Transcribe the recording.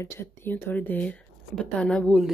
जाती हूँ थोड़ी देर, बताना भूल।